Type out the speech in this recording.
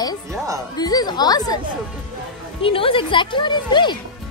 Yeah. This is awesome. He knows exactly what he's doing.